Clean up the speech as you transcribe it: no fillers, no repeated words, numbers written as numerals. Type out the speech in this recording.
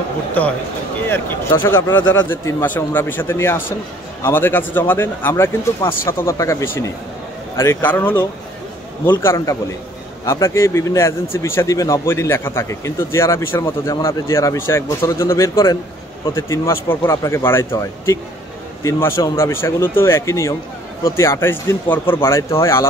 ঘুরতে হয় আর কি। দর্শক, আপনারা যারা যে 3 মাসে উমরা ভিসাতে নিয়ে আসেন আমাদের কাছে জমা দেন, আমরা কিন্তু 5-7 হাজার টাকা বেশি নিই। আর এর কারণ হলো, মূল কারণটা বলি, আপনাকে বিভিন্ন এজেন্সি ভিসা দিবে 90 দিন লেখা থাকে, কিন্তু জিয়ারা ভিসার মতো, যেমন আপনি জিয়ারা ভিসা 1 বছরের জন্য বের করেন, প্রতি 3 মাস পর পর আপনাকে বাড়াইতে হয়। ঠিক 3 মাসে উমরা ভিসাগুলোতেও একই নিয়ম, প্রতি 28 দিন পর পর বাড়াইতে হয়। আলাদা।